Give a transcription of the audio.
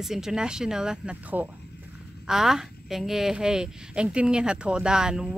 International a hnathawh a enge hei engtin nge hnathawh dan.